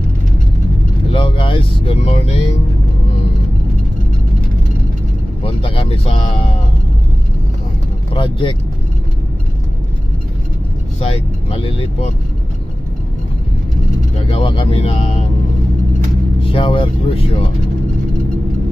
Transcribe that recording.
Hello guys, good morning. Punta kami sa project site Malilipot. Gagawa kami ng shower closure.